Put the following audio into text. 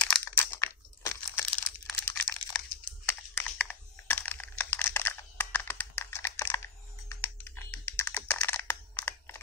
(no speech)